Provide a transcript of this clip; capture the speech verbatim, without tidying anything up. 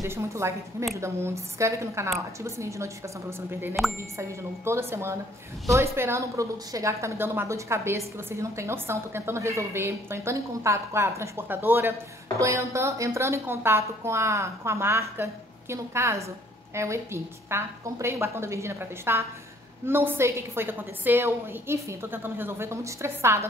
Deixa muito like aqui que me ajuda muito. Se inscreve aqui no canal, ativa o sininho de notificação pra você não perder nenhum vídeo, sai vídeo novo toda semana. Tô esperando um produto chegar que tá me dando uma dor de cabeça que vocês não têm noção. Tô tentando resolver, tô entrando em contato com a transportadora, tô entrando em contato com a, com a marca, que no caso é o ePink, tá? Comprei o batom da Virgínia pra testar, não sei o que que foi que aconteceu, enfim, tô tentando resolver, tô muito estressada.